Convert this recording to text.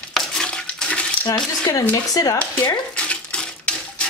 And I'm just going to mix it up here.